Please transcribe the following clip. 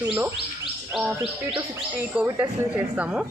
2లో 50 to 60 Covid టెస్టులు చేస్తాము.